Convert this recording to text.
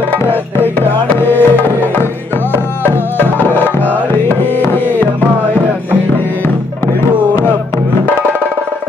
കാളിയമായ.